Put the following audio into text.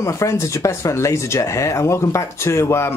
My friends, it's your best friend LaserJet here, and welcome back to